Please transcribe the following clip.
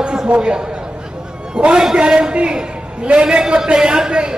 चुप हो गया, कोई गारंटी लेने को तैयार नहीं।